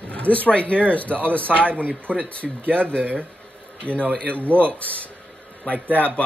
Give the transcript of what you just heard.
This right here is the other side. When you put it together, you know, it looks like that. But